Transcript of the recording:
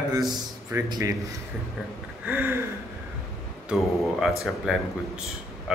This is pretty clean. तो आज का प्लान कुछ।